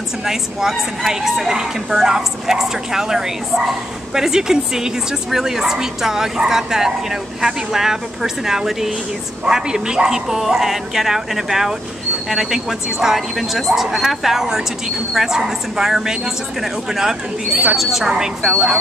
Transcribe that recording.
Some nice walks and hikes so that he can burn off some extra calories. But as you can see, he's just really a sweet dog. He's got that, happy lab personality. He's happy to meet people and get out and about. And I think once he's got even just a half hour to decompress from this environment, he's just going to open up and be such a charming fellow.